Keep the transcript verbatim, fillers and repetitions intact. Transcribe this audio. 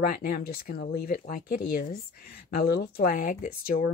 Right now I'm just gonna leave it like it is. My little flag that still